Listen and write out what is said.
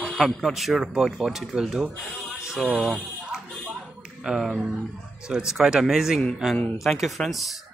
I'm not sure about what it will do. So it's quite amazing, and thank you, friends.